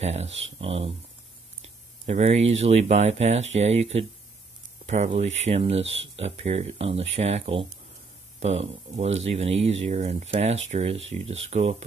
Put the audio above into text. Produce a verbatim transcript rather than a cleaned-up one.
Pass on them. They're very easily bypassed. Yeah, you could probably shim this up here on the shackle, but what is even easier and faster is you just go up.